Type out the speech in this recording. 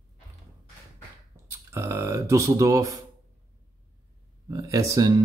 Dusseldorf, Essen.